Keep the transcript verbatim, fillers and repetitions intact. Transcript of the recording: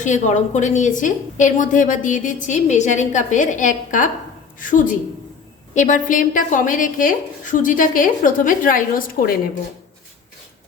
গরম করে নিয়েছি। এর মধ্যে এবার দিয়ে দিচ্ছি মেজারিং কাপের এক কাপ সুজি। এবার ফ্লেমটা কমে রেখে সুজিটাকে প্রথমে ড্রাই রোস্ট করে নেব।